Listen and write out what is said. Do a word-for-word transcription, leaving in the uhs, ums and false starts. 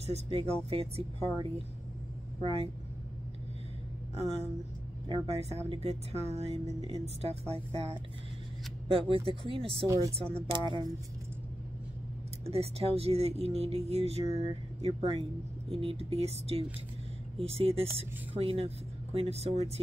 This big old fancy party, right? Um, everybody's having a good time and, and stuff like that. But with the Queen of Swords on the bottom, this tells you that you need to use your, your brain. You need to be astute. You see this Queen of Queen of Swords